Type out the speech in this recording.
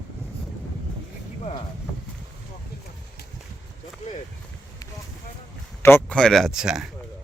টক খয়রা, আচ্ছা।